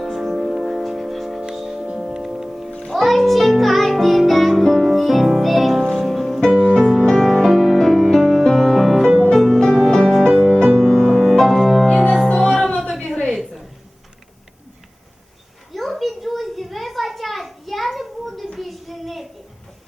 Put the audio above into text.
Ой, чекайте, де тут їсти. І не соромно тобі, Грицю. Любі друзі, вибачайте, я не буду більш лінити.